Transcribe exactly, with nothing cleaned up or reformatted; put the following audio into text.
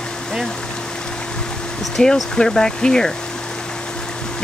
Yeah. His tail's clear back here.